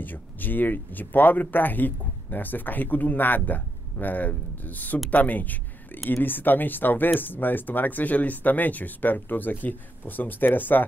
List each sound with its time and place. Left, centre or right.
0.0 s speech: left